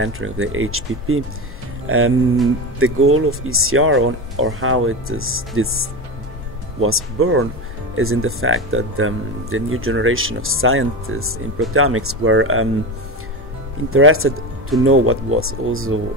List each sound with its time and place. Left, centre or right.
0.0 s speech: right
13.8 s speech: right